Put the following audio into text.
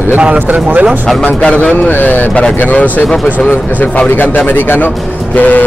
Para los tres modelos. Harman Kardon, para el que no lo sepa, pues es el fabricante americano que